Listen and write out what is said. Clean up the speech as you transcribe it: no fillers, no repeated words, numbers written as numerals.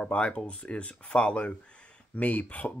Our Bibles is follow me.